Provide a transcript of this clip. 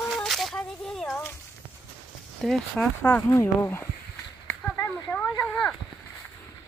Té phá phá không hiểu.